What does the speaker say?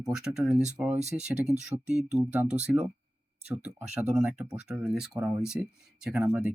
পোস্টারটা রিলিজ করা হয়েছে সেটা কিন্তু সত্যিই দুর্দান্ত ছিল। সত্যি অসাধারণ একটা পোস্টার রিলিজ করা হয়েছে, যেখানে আমরা।